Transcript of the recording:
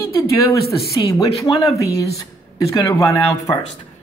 Need to do is to see which one of these is going to run out first.